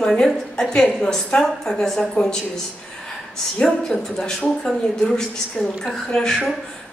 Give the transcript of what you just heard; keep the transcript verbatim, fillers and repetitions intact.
Момент опять настал, когда закончились съемки, он подошел ко мне и дружески сказал: как хорошо,